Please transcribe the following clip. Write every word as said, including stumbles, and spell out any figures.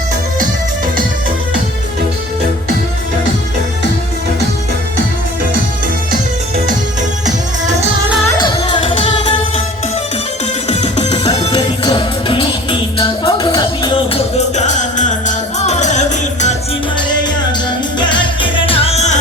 ಸಕ್ಕರಿ ಗೊಂಬಿ ನೀನ, ಸವಿಯೋ ಹುಡುಗ ನಾನ, ರವಿ ನಾಚಿ ಮರೆಯಾದಂಗ ಕಿರಣ.